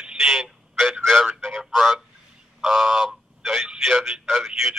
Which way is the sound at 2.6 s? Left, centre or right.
Centre.